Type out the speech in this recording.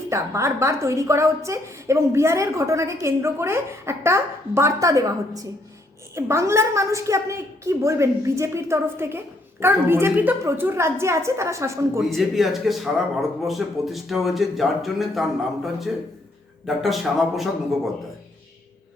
বারবার তৈরি করা হচ্ছে এবং বিহারের ঘটনাকে কেন্দ্র করে একটা বার্তা দেওয়া হচ্ছে। বাংলার মানুষকে আপনি কি বলবেন বিজেপির তরফ থেকে? কারণ বিজেপি তো প্রচুর রাজ্যে আছে, তারা শাসন করছে। বিজেপি আজকে সারা ভারতবর্ষে প্রতিষ্ঠা হয়েছে, যার জন্য তার নামটা হচ্ছে ডাক্তার শ্যামাপ্রসাদ মুখোপাধ্যায়।